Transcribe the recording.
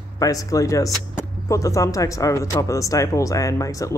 Basically just put the thumbtacks over the top of the staples and makes it look